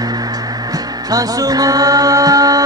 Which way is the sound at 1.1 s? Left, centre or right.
Right.